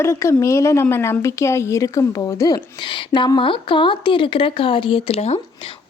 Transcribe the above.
அவருக்கு மேலே நம்ம நம்பிக்கையாக இருக்கும்போது நம்ம காத்திருக்கிற காரியத்தில்.